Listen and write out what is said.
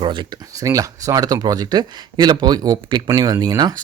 Project, சரிங்களா? So அடுத்த project இதில் போய் கிளிக் பண்ணி வந்தீங்கன்னா.